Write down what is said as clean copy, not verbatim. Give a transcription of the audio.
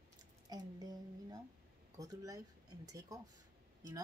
And then, you know, go through life and take off.